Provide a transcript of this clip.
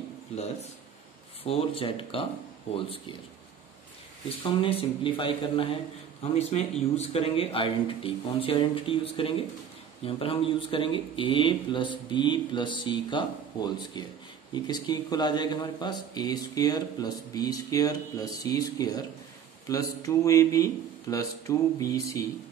Plus 4z का whole square. इसको हमने सिंप्लीफाई करना है। हम इसमें यूज करेंगे आइडेंटिटी। कौन सी आइडेंटिटी यूज करेंगे? यहाँ पर हम यूज करेंगे a plus b plus c का होल स्क्वायर। ये किसके इक्वल आ जाएगा हमारे पास? A square plus b square plus c square plus 2ab plus 2bc।